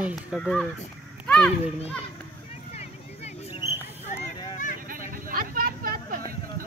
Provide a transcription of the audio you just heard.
का गौरव. वेळ.